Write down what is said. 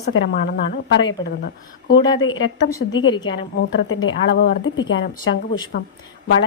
ആശ്വാസകരമാണെന്നാണ് പറയപ്പെടുന്നത്. കൂടാതെ രക്തം ശുദ്ധീകരിക്കാനും മൂത്രത്തിന്റെ അളവ് വർദ്ധിപ്പിക്കാനും ശംഖുപുഷ്പം വളരെ